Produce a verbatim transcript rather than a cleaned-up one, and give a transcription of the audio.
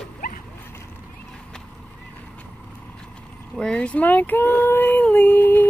Where's my Kylie?